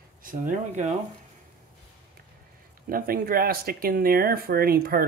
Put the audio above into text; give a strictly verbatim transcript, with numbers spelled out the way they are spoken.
So there we go. Nothing drastic in there for any part.